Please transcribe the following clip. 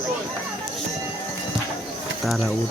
তারা।